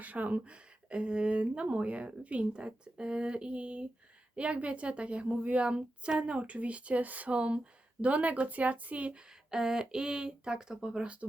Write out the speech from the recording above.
Zapraszam na moje Vinted. I jak wiecie, tak jak mówiłam, ceny oczywiście są do negocjacji i tak to po prostu.